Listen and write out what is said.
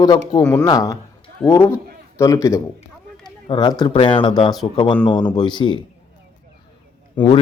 ಮುನ್ನ ಊರು ತಲುಪಿದೆವು. ರಾತ್ರಿ ಪ್ರಯಾಣದ ಸುಖವನ್ನು ಅನುಭವಿಸಿ.